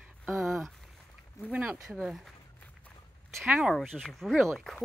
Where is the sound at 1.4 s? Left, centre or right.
Left.